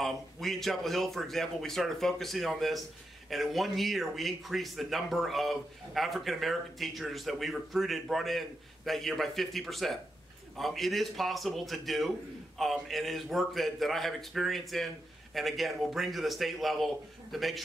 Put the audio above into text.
We in Chapel Hill, for example, we started focusing on this, and in 1 year we increased the number of African American teachers that we recruited, brought in that year by 50%. It is possible to do, and it is work that I have experience in, and again, we'll bring to the state level to make sure.